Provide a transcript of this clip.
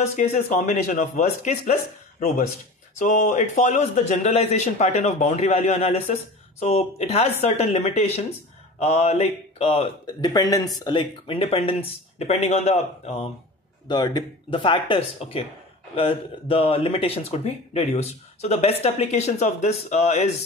Case is combination of worst case plus robust. So it follows the generalization pattern of boundary value analysis. So it has certain limitations, like dependence, like independence, depending on the factors. Okay, the limitations could be reduced. So the best applications of this is